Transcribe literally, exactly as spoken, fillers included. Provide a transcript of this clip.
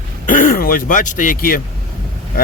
Ось бачите, які.